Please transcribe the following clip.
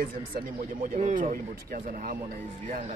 Msanii mmoja mmoja anatoa wimbo, tukianza na Harmonize, Yanga.